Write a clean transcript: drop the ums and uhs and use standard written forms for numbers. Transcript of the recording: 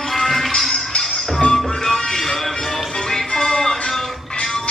Rubber ducky, I'm awfully fond of you.